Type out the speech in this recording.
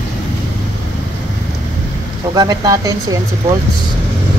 So gamit natin CNC bolts.